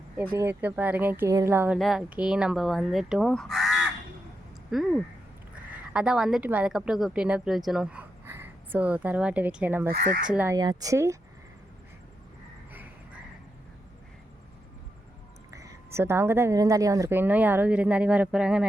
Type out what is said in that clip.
எப்படி இருக்குது பாருங்கள் கேரளாவில். ஓகே, நம்ம வந்துட்டோம். அதான் வந்துட்டுமே, அதுக்கப்புறம் கூப்பிட்டு என்ன பிரயோஜனம்? ஸோ தரவாட்டு வீட்டில் நம்ம செட்டில் ஆயாச்சு. ஸோ நாங்கள் தான் விருந்தாளியாக வந்திருக்கோம். இன்னும் யாரோ விருந்தாளி வர போகிறாங்கன்னு.